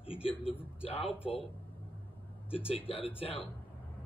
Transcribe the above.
He gave him the Alpo to take out of town.